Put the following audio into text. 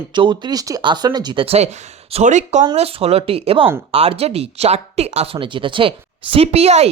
34টি আসনে জিতেছে, শরিক কংগ্রেস 16টি এবং আরজেডি 4টি আসনে জিতেছে। সিপিআই।